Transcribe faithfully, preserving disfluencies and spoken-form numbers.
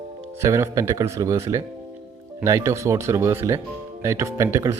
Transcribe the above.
Seven of pentacles റിവേഴ്സിൽ, knight of swords റിവേഴ്സിൽ, knight of pentacles.